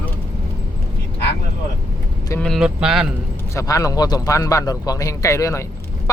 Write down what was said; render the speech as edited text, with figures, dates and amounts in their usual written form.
ติดทางแล้วรถ ที่มันรถมาอั่นสะพานหลวงพ่อสมภารบ้านดอนขวางในแห่งใกล้ด้วยหน่อย